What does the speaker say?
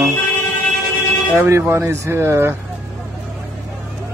Everyone is here.